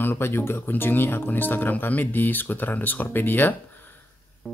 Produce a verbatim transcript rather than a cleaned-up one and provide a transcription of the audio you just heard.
Jangan lupa juga kunjungi akun Instagram kami di skuter underscore pedia.